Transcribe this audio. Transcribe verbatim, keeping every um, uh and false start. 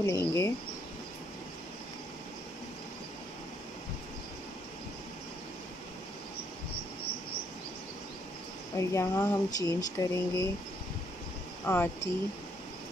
लेंगे। और यहाँ हम चेंज करेंगे आर टी।